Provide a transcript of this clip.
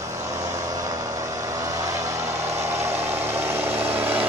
(no speech)